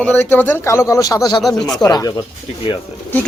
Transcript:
বন্ধুরা দেখতে পাচ্ছেন কালো কালো সাদা সাদা মিক্স করা। টিকলি আছে।